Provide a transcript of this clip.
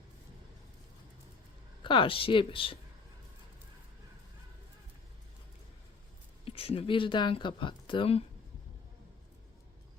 Karşıya bir. Üçünü birden kapattım.